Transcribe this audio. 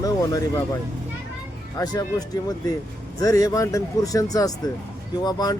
न होणारी बाब आहे. अशा गोष्टीमध्ये जर हे भांडण पुरुषांचं असतं किंवा भांडण.